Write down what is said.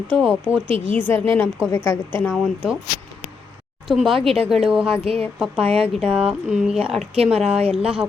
ಪೂರ್ತಿ ಗೀಝರ್ನೇ ನಂಬ್ಕೋಬೇಕಾಗುತ್ತೆ ನಾವಂತೂ. ತುಂಬ ಗಿಡಗಳು, ಹಾಗೆ ಪಪ್ಪಾಯ ಗಿಡ, ಅಡಿಕೆ ಮರ ಎಲ್ಲ.